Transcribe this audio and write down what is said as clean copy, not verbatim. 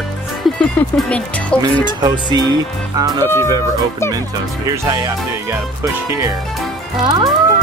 Mentos. Mentos. I don't know if you've ever opened Mentos, but here's how you have to do it. You got to push here. Oh.